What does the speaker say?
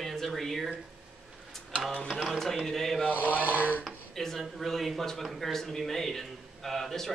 Fans every year. And I'm going to tell you today about why there isn't really much of a comparison to be made. And this right